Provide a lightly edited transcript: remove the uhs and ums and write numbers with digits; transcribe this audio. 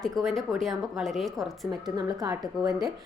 കൂവന്റെ പൊടിയാകുമ്പോൾ വളരെ കുറച്ച്, മറ്റും നമ്മൾ കാട്ടുകൂവന്റെ